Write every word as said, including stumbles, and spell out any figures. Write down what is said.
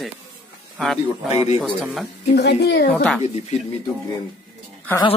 আঠ, ন, দহটা না নটা। Defeat me to grand. শাখা।